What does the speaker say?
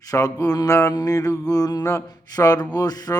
সগুণা নির্গুণা সর্বস্ব।